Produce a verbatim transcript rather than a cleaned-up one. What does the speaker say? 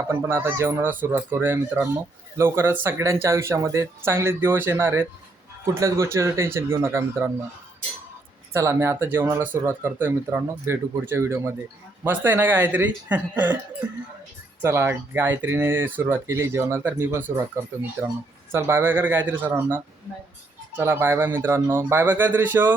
आपण पण आता जेवणाला सुरुवात करूया मित्रांनो. लवकरच सगळ्यांच्या आयुष्यामध्ये चांगलेच दिवस येणार आहेत. कुठल्याच गोष्टीचं टेन्शन घेऊ नका मित्रांनो. चला, मी आता जेवणाला सुरुवात करतोय मित्रांनो. भेटू पुढच्या व्हिडिओमध्ये. मस्त आहे ना गायत्री? चला, गायत्रीने सुरुवात केली जेवणाला, तर मी पण सुरुवात करतो मित्रांनो. चल, बाय बाय कर गायत्री सर्वांना. चला, बाय बाय मित्रांनो. बाय बाय कर दृश्य.